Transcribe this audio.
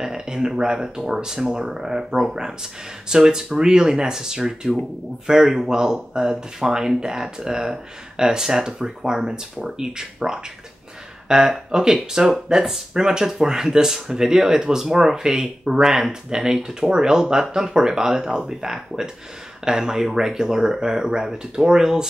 in Revit or similar programs. So it's really necessary to very well define that set of requirements for each project. Okay, so that's pretty much it for this video. It was more of a rant than a tutorial, but don't worry about it. I'll be back with my regular Revit tutorials.